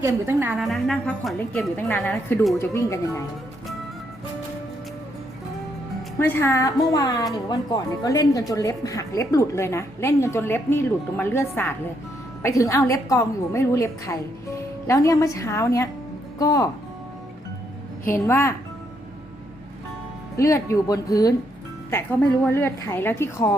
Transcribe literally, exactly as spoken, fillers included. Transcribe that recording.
เกมอยู่ตั้งนานแล้วนะนั่งพักผ่อนเล่นเกมอยู่ตั้งนานแล้วนะคือดูจะวิ่งกันยังไง เมื่อเช้าเมื่อวานหรือวันก่อนเนี่ยก็เล่นกันจนเล็บหักเล็บหลุดเลยนะเล่นกันจนเล็บนี่หลุดลงมาเลือดสาดเลย ไปถึงเอาเล็บกองอยู่ไม่รู้เล็บใคร แล้วเนี่ยเมื่อเช้าเนี่ยก็ เห็นว่า เลือดอยู่บนพื้น แต่ก็ไม่รู้ว่าเลือดใครแล้วที่คอ